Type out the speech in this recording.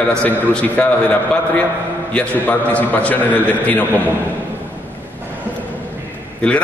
A las encrucijadas de la patria y a su participación en el destino común. El